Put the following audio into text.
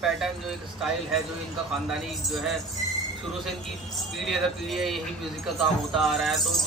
Pattern, जो एक style है, जो इनका ख़ानदानी जो है शुरू से इनकी पीढ़ी दर पीढ़ी यही म्यूज़िक का काम होता आ रहा है। तो।